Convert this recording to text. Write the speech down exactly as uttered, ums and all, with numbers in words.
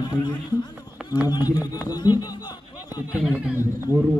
கைவீச்சு ஆறு கொண்டு எத்தனை ஓட்டங்கள்? ஒரு.